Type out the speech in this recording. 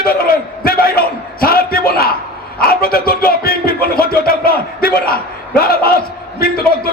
যে বাইরন ছাড় দিব না। আপনাদের জন্য বিএনপির কোনো ক্ষতি হতে আমরা দিব না। লাস্ট বিন্দু রক্ত।